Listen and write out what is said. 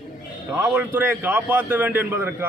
காவல்துறையை காப்பாற்ற வேண்டும் என்பதற்காக.